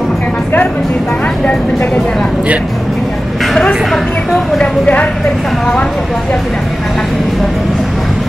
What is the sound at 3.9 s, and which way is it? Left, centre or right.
Speech, centre.